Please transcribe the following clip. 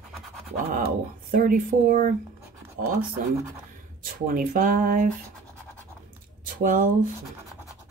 Wow. 34. Awesome. 25. 12.